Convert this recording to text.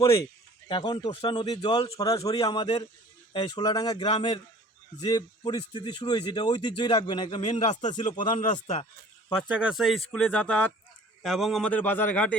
পরে এখন তোর্সা নদীর জল সরাসরি আমাদের এই সোলাডাঙ্গা গ্রামের যে পরিস্থিতি শুরু হয়েছে, এটা ঐতিহ্যই রাখবে না। একটা মেন রাস্তা ছিল, প্রধান রাস্তা, বাচ্চা কাচ্চা স্কুলে যাতায়াত এবং আমাদের বাজারঘাট।